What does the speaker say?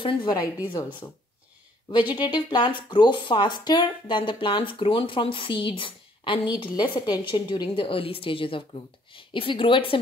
Varieties also. Vegetative plants grow faster than the plants grown from seeds and need less attention during the early stages of growth. If we grow it